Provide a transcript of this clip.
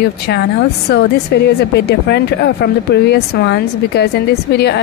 YouTube channel. So this video is a bit different from the previous ones because in this video